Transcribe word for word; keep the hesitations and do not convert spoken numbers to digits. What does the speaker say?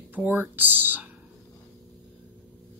Ports.